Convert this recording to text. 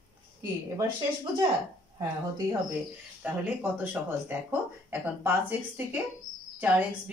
কি এবার শেষ বোঝা? হ্যাঁ, হতেই হবে। তাহলে কত সহজ দেখো, এখন 5x থেকে 4x।